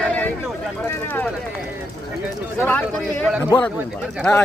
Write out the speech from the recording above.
बोला तुम्ही, बोला. हा.